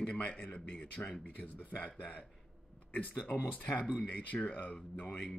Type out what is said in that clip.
It might end up being a trend because of the fact that it's the almost taboo nature of knowing